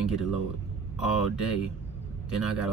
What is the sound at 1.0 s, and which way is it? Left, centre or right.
Speech, left.